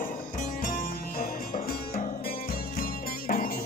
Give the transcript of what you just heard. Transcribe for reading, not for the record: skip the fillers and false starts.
(no speech)